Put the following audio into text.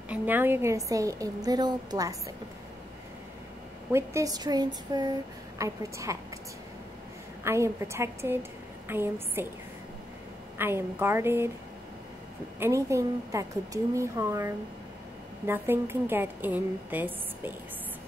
And now you're going to say a little blessing. With this transfer, I protect. I am protected. I am safe. I am guarded from anything that could do me harm. Nothing can get in this space.